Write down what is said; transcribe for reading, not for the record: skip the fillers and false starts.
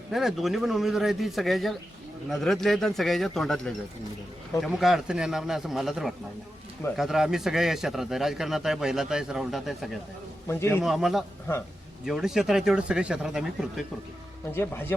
नाही नाही, दोन्ही पण उमेदवार आहेत, ती सगळ्याच्या नजरेतले आहेत आणि सगळ्याच्या तोंडातले आहेत उमेदवार. त्यामुळे काय अडचण येणार नाही असं मला तर वाटणार नाही. का तर आम्ही सगळ्या या क्षेत्रात आहे, राजकारणात आहे, बैलात आहे, राऊंडात आहे, सगळ्यात आहे. म्हणजे त्यामुळे आम्हाला जेवढे क्षेत्र आहे तेवढे सगळ्या क्षेत्रात आम्ही फिरतोय. म्हणजे भाजप.